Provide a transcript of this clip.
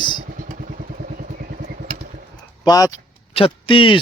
5:36.